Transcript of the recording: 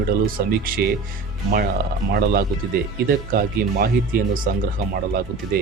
ನೀಡಲು ಸಮೀಕ್ಷೆ ಮಾಡಲಾಗುತ್ತಿದೆ. ಇದಕ್ಕಾಗಿ ಮಾಹಿತಿಯನ್ನು ಸಂಗ್ರಹ ಮಾಡಲಾಗುತ್ತಿದೆ.